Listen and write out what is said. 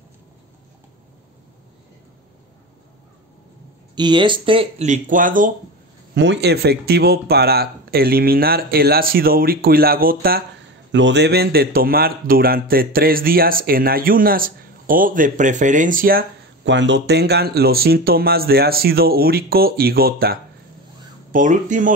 Y este licuado, muy efectivo para eliminar el ácido úrico y la gota, lo deben de tomar durante 3 días en ayunas o de preferencia cuando tengan los síntomas de ácido úrico y gota. Por último,